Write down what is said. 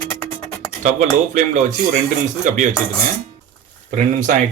ஸ்டவ்வை லோ ஃப்ளேமில் வச்சு ஒரு 2 நிமிஷத்துக்கு அப்படியே வச்சுருங்க. இப்போ 2 நிமிஷம் ஆகிட்டு.